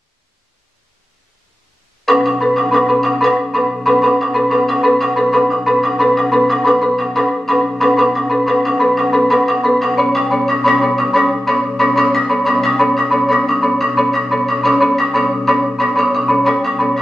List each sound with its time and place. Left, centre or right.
2.2 s marimba: centre
13.1 s music: centre